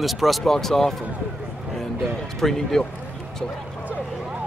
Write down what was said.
This press box off, and it's a pretty neat deal. So.